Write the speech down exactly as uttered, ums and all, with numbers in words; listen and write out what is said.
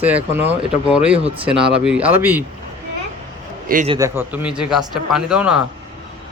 এখনো এটা বড়ই হচ্ছে না। আরবি, আরবি, এই যে দেখো, তুমি যে গাছটা পানি দাও না।